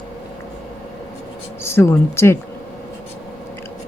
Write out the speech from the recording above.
07